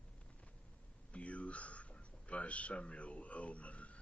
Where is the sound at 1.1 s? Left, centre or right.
Left.